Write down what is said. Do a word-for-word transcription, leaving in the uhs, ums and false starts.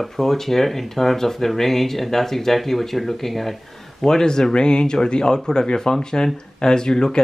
Approach here in terms of the range, and that's exactly what you're looking at. What is the range or the output of your function as you look at